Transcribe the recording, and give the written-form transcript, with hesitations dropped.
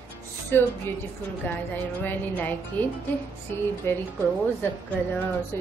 So beautiful, guys. I really like it. See, very close, the color also.